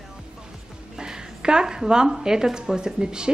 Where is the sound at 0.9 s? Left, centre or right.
Centre.